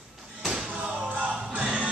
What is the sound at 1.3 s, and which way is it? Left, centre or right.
Music, centre.